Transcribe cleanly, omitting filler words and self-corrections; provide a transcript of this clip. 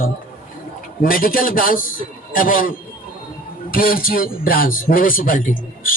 Medical branch এবং PHE branch municipality.